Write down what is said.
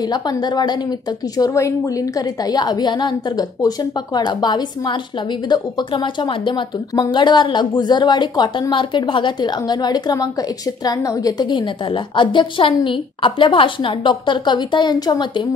महिला पंधरवाड्यानिमित्त किशोरवयीन मुलींकरिता या अभियानाअंतर्गत पोषण पखवाडा 22 मार्चला विविध उपक्रमाच्या माध्यमातून मंगळवारला गुजरवाडी कॉटन मार्केट भागातील अंगणवाडी क्रमांक 193 येथे घेण्यात आला. अध्यक्षांनी आपल्या भाषणात डॉक्टर कविता यांच्या मते.